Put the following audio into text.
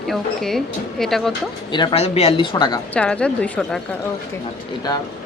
ওকে, এটা কত? এটার প্রাইস 4200 টাকা। 4200 টাকা। ওকে। আর এটা।